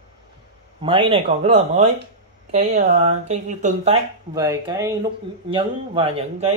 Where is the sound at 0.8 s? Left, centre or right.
Centre.